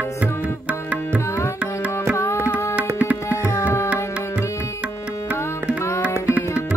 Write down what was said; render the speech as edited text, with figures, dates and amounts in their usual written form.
सो बंगाल गोपाल दयाल की। अपार।